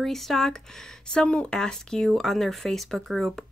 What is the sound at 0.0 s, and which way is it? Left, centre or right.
Speech, centre.